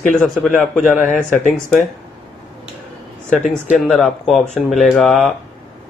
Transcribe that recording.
इसके लिए सबसे पहले आपको जाना है सेटिंग्स में। सेटिंग्स के अंदर आपको ऑप्शन मिलेगा।